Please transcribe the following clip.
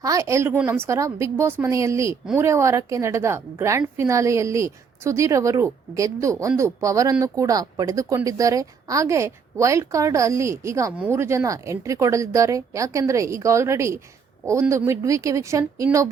Hi, ಎಲ್ರಿಗೂ ನಮಸ್ಕಾರ. Big boss ಮನೆಯಲ್ಲಿ 3 ವಾರಕ್ಕೆ ನಡೆದ ಗ್ರ್ಯಾಂಡ್ ಫಿನಾಲೆಯಲ್ಲಿ ಸುಧೀರ್ ಅವರು ಗೆದ್ದು ಒಂದು ಪವರನ್ನು ಕೂಡ ಪಡೆದುಕೊಂಡಿದ್ದಾರೆ. ಹಾಗೆ ವೈಲ್ಡ್ ಕಾರ್ಡ್ ಅಲ್ಲಿ ಈಗ ಮೂರು ಜನ ಎಂಟ್ರಿ ಕೊಡಲಿದ್ದಾರೆ. ಯಾಕೆಂದರೆ ಈಗ ಆಲ್ರೆಡಿ ಒಂದು mid weak eviction, ಇನ್ನೊಬ್ಬ.